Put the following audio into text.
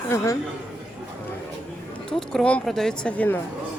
Угу. Тут кругом продається вино.